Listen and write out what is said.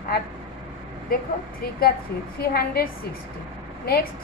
और देखो 3 का 3, 360। नेक्स्ट।